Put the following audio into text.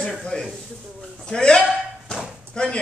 Please. Chariot.